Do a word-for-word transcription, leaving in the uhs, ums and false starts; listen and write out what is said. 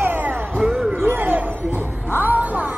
Yeah. Oh my.